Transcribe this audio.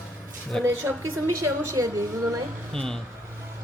মানে সবকিছু মিশিয়ে মুশিয়ে দিই, বুঝো নাই? হুম।